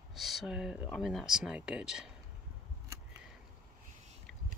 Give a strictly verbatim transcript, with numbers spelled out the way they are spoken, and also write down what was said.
So, I mean, that's no good.